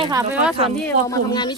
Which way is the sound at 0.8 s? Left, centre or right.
Centre.